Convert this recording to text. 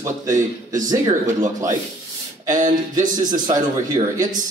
What the ziggurat would look like. And this is the site over here. It's